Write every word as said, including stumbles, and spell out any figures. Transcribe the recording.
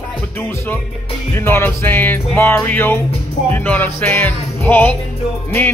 Producer, you know what I'm saying? Mario, you know what I'm saying? Hulk, Nino.